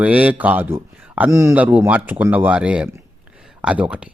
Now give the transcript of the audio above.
కాదు, అందరూ మార్చుకున్నవారే. అదొకటి.